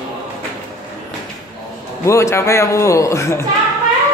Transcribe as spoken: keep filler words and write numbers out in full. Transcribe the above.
Bu, capek ya, Bu? Capek.